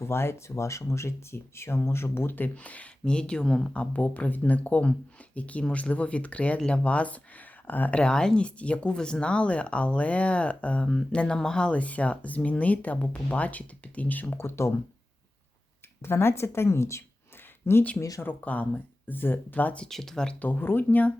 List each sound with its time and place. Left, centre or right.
0.0 s speech: left
3.0 s speech: centre
3.7 s speech: left
7.9 s speech: centre; by 14.3 s left
14.3 s speech: left
16.0 s speech: left
17.9 s speech: left
18.4 s speech: left
19.8 s speech: centre
20.4 s speech: left